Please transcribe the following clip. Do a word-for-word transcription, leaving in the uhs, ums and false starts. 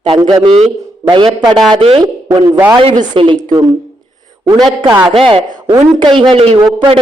தங்கமே, பயப்படாதே, உன் வாழ்வு செழிக்கும். உனக்காக உன் கைகளில் ஒப்படை.